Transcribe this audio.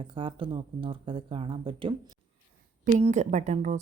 Cart നോക്കുന്നവർക്കത് കാണാൻ പറ്റും. Pink button rose.